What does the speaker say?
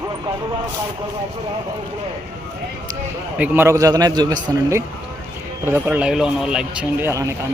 మీకు మరొక జతనైతే చూపిస్తానండి. ప్రతి ఒక్కరు లైవ్లో ఉన్న వాళ్ళు లైక్ చేయండి, అలానే కామెంట్.